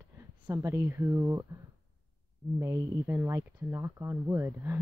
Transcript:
Somebody who may even like to knock on wood.